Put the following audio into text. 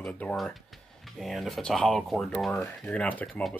The door, and if it's a hollow core door, you're gonna have to come up with